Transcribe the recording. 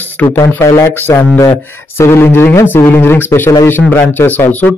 2.5 lakhs, and civil engineering and civil engineering specialization branches also.